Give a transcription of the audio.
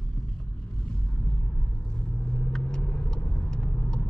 (no speech)